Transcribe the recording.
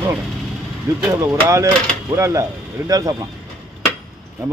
திருப்தியாக சாப்பிடலாம். ஒரு ஆள் இல்லை, ரெண்டு ஆள் சாப்பிடலாம். நம்ம.